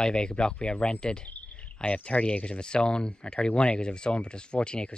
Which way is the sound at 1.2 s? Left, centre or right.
Left.